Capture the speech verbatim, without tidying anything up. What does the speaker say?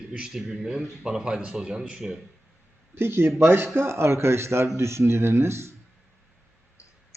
Üç dil bilmenin bana faydası olacağını düşünüyorum. Peki başka arkadaşlar düşünceleriniz?